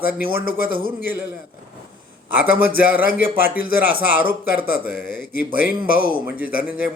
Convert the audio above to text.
आता निवडणुका तर होऊन गेलेल्या आहेत. आता मग जरांगे पाटील जर असा आरोप करतात आहे की बहीण भाऊ म्हणजे धनंजय.